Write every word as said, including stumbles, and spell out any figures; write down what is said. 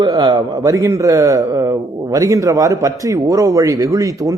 வருகின்ற வருகின்றவாறு பற்றி ஓரோ வழி வெகுளி தோன்றி.